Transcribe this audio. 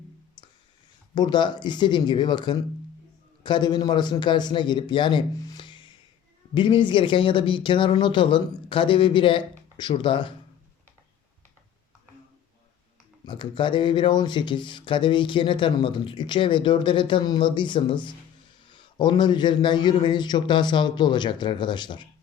Burada istediğim gibi bakın KDV numarasının karşısına gelip, yani bilmeniz gereken ya da bir kenara not alın. KDV 1'e şurada bakın KDV 1'e 18, KDV 2'ye ne tanımladınız? 3'e ve 4'e ne tanımladıysanız onlar üzerinden yürümeniz çok daha sağlıklı olacaktır arkadaşlar.